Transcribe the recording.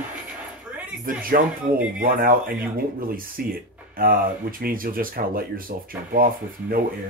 The jump will run out and you won't really see it, which means you'll just kind of let yourself jump off with no air.